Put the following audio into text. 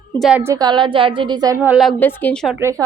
যার যে কালার, যার যে ডিজাইন ভালো লাগবে স্ক্রিনশট রেখে।